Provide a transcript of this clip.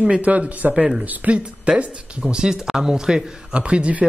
Une méthode qui s'appelle le split test, qui consiste à montrer un prix différent.